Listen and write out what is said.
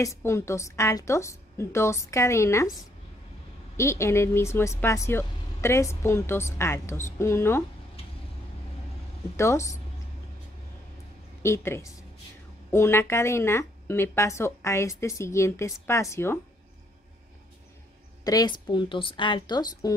3 puntos altos, 2 cadenas y en el mismo espacio 3 puntos altos, 1, 2 y 3. Una cadena, me paso a este siguiente espacio, 3 puntos altos,